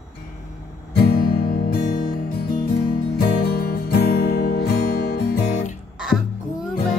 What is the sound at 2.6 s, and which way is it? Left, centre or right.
Music, centre.